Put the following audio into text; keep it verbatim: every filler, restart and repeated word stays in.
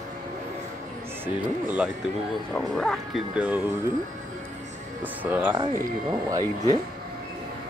See, them look like the ones I'm rocking though, dude. So I ain't, I'm like that.